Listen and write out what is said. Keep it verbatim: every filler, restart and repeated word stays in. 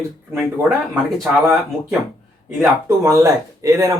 కూడా మనకి చాలా ముఖ్యం. ఇది up to one lakh ఏదైనా.